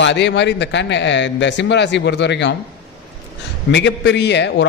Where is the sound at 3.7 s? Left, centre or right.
Left.